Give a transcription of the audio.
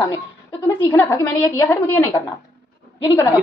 सामने। तो तुम्हें सीखना था कि मैंने ये किया है तो मुझे ये नहीं करना, ये नहीं करना था।